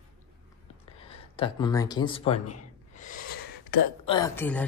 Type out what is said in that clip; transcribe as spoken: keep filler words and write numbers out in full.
Так, bundan keyin спальня. Так, oyoq.